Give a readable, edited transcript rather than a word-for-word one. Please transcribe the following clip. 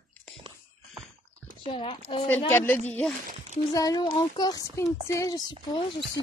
Voilà. C'est le cas de le dire. Nous allons encore sprinter, je suppose. Je suis